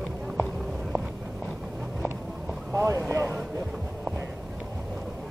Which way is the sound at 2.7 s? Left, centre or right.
Right.